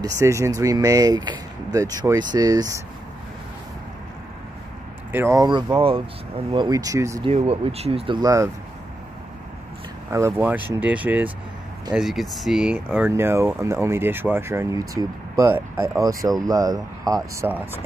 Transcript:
Decisions we make, the choices, it all revolves on what we choose to do, what we choose to love. I love washing dishes. As you can see or know, I'm the only dishwasher on YouTube, but I also love hot sauce.